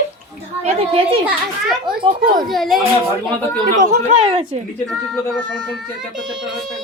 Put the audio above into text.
এই তুই খেয়েছিস? কখন? তুই কখন খাওয়া গেছে? নিচে নিচেগুলো দেখো, সমান সমান চ্যাপ্টা চ্যাপ্টা।